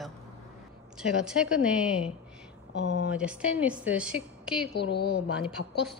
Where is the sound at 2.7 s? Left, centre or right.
Left.